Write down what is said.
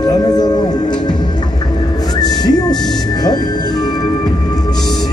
めざらん。口をしかり。